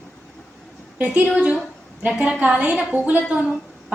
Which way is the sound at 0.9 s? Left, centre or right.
Right.